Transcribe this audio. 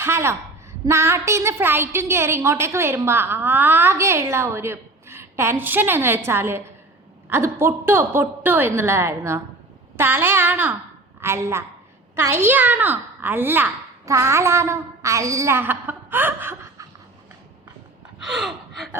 Hello, നാട്ടിൽ നിന്ന് ഫ്ലൈറ്റും കയറി ഇങ്ങോട്ടേക്ക് വരുമ്പോൾ ആകെയുള്ള ഒരു ടെൻഷൻ എന്ന് വെച്ചാൽ അത് പൊട്ടോ പൊട്ടോ എന്നുള്ളതായിരുന്നു. തലയാണോ? അല്ല. കൈയാണോ? അല്ല. കാലാണോ? അല്ല.